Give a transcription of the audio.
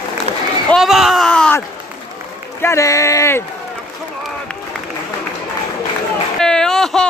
Over! Get in! Come on! Hey, oh!